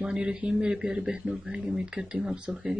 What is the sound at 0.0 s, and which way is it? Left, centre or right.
Speech, centre.